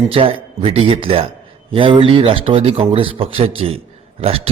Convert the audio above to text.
यांच्या भेटी घेतल्या. यावेळी राष्ट्रवादी काँग्रेस पक्षाचे राष्ट्रीय.